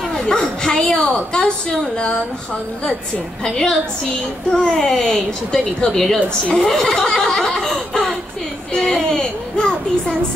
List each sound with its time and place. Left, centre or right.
0.1 s a woman's voice: centre
3.4 s a woman's voice: centre
8.7 s child singing: centre